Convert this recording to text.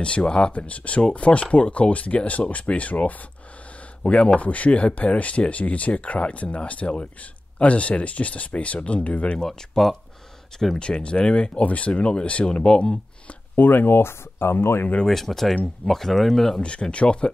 And see what happens. So first protocol is to get this little spacer off. We'll get him off, we'll show you how perished he is. You can see how cracked and nasty it looks. As I said, it's just a spacer, it doesn't do very much, but it's going to be changed anyway. Obviously, we've not got the seal on the bottom. O-ring off, I'm not even going to waste my time mucking around with it, I'm just going to chop it.